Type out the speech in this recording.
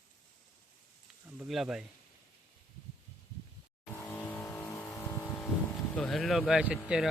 બગલાભાઈ. તો hello guys, અત્યારે.